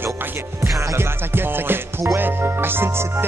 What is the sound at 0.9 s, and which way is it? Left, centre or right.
Music, right.